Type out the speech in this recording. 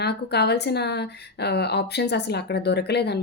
నాకు కావాల్సిన ఆప్షన్స్ అసలు అక్కడ దొరకలేదనమాట.